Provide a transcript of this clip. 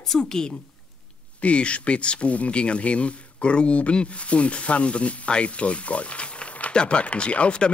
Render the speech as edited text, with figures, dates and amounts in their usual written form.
Zugehen. Die Spitzbuben gingen hin, gruben und fanden eitel Gold. Da packten sie auf damit.